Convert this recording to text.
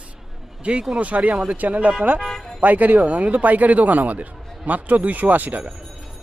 যেই কোনো শাড়ি আমাদের চ্যানেলে আপনারা পাইকারি পাবেন, কিন্তু পাইকারি দোকান আমাদের, মাত্র 280 টাকা।